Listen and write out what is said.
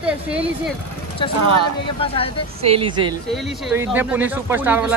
Cell ही cell, चश्मे वाले भैया के पास आए थे। सेल ही सेल। सेल ही सेल। तो इतने पुनीत सुपरस्टार वाला।